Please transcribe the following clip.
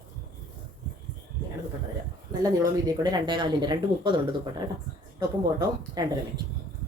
ഇങ്ങനെയാണ് ദുപ്പട്ട വരിക. നല്ല നീളം വീതിയെ കൊണ്ട് 2.25-ന്റെ 2.30 ഉണ്ട് ദുപ്പട്ട കേട്ടോ. ടോപ്പും ബോട്ടവും 2.5 മീറ്റർ.